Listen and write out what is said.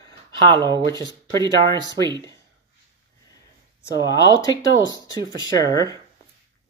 Holo, which is pretty darn sweet. So I'll take those two for sure.